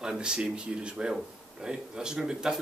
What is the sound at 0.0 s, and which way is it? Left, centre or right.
Speech, centre.